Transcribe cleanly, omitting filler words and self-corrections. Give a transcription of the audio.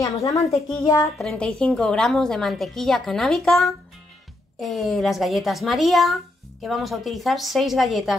Teníamos la mantequilla, 35 gramos de mantequilla canábica, las galletas María, que vamos a utilizar 6 galletas.